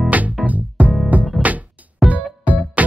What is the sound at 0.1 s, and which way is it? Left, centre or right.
Music, right.